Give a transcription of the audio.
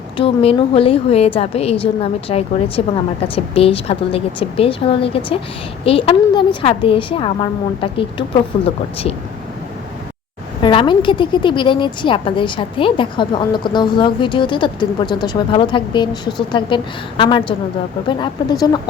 একটু মেনু হলেই হয়ে যাবে, এই জন্য আমি ট্রাই করেছি এবং আমার কাছে বেশ ভালো লেগেছে, বেশ ভালো লেগেছে। এই আনন্দে আমি ছাদে এসে আমার মনটাকে একটু প্রফুল্ল করছি। রামেন খেতে খেতে বিদায় নিচ্ছি আপনাদের সাথে। দেখা হবে অন্য কোনো ভ্লগ ভিডিওতে। ততদিন পর্যন্ত সবাই ভালো থাকবেন, সুস্থ থাকবেন, আমার জন্য দোয়া করবেন, আপনাদের জন্য।